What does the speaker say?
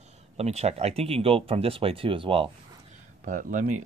Let me check. I think you can go from this way too as well. But let me.